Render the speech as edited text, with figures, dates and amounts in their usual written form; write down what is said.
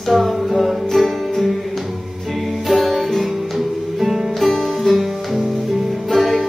สองคน ที่ได้ยิน ไม่